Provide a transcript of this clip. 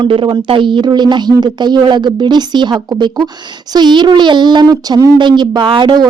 ಇರುವಂಥ ಈರುಳ್ಳಿನ ಹಿಂಗೆ ಕೈಯೊಳಗೆ ಬಿಡಿಸಿ ಹಾಕೋಬೇಕು. ಸೊ ಈರುಳ್ಳಿ ಎಲ್ಲನೂ ಚಂದಂಗಿ ಬಾಡೋ.